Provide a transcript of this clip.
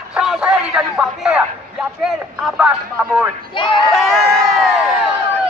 Sanze li dan nou faver, li apel Abbas Mahmood.